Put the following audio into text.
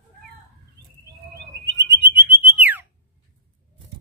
(no speech)